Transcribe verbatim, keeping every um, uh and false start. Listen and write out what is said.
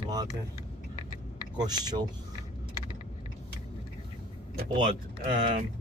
Мати костьол. От. Е,